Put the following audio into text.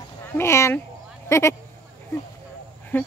แม่น